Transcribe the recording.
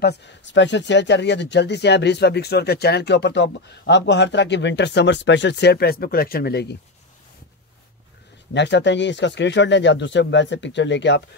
पास special cell चल रही है, तो जल्दी से आए breeze fabric store के चैनल के ऊपर, तो आपको हर तरह की winter summer special sale price में कलेक्शन मिलेगी। नेक्स्ट आते हैं जी, इसका स्क्रीनशॉट लें या दूसरे मोबाइल से पिक्चर लेके आप।